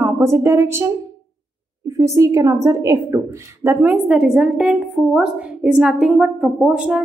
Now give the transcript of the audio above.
Opposite direction. If you see, you can observe F2. That means the resultant force is nothing but proportional.